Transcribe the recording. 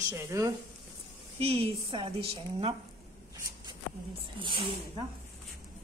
نشعلوه في الساعة دي شعلنا، غادي نسحب شوية بعدا.